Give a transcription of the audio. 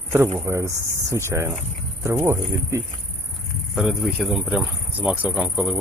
Тривога, як звичайно. Тривога, відбій. Перед вихідом прям з Максиком, коли.